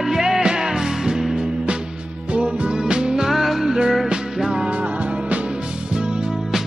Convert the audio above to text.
Yeah, over and under jive.